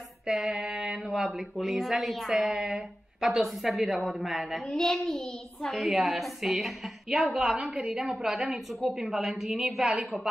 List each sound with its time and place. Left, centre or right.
0.3 s a child's voice: centre
4.6 s a child's voice: centre